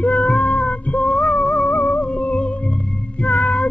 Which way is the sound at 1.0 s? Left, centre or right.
Centre.